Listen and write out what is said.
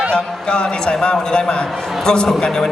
ครับก็ดีใจมากวันนี้ได้มาร่วมสนุกกันในวัน